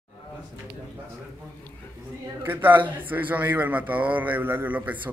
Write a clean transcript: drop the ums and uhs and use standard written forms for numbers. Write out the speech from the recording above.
¿Qué tal? Soy su amigo el matador Eulalio López.